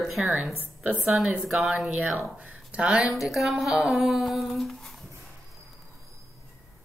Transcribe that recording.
Parents, the sun is gone yell. Time to come home.